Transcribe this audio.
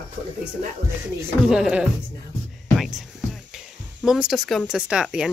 Putting a piece of metal and making even now. Right. Mum's just gone to start the